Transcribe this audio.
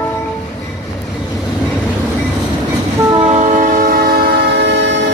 (no speech)